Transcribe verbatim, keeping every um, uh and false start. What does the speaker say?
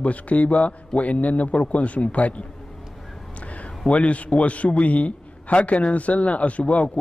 Ba su kai ba, wa'annan na farkon sun faɗi. Wasu buhi, hakanan sallan asuba.